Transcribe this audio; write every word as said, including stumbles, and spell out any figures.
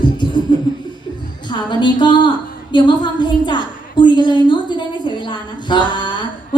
ค่ะวันนี้ก็เดี๋ยวมาฟังเพลงจากปุยกันเลยเนาะจะได้ไม่เสียเวลานะคะ